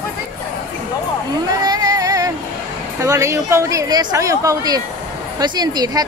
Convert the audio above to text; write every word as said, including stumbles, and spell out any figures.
嗯，係喎，你要高啲，你隻手要高啲，佢先 detect。